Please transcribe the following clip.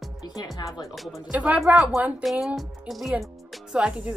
You can't have like a whole bunch of stuff. If I brought one thing, it'd be a so I could just